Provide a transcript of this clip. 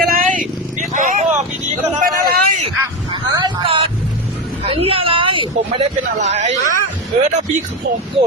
อะไร พี่ขอบอกดีๆก็ได้ มึงเป็นอะไร ไอ้สัตว์เป็นเหี้ยอะไร ผมไม่ได้เป็นอะไร เออถ้าพี่ผมโกรธ